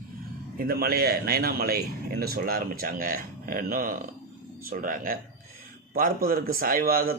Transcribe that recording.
இந்த மலையை நைனாமலை என்று சொல்ல ஆரம்பித்தாங்க என்று சொல்கிறாங்க. பார்ப்பதற்கு சாய்வாக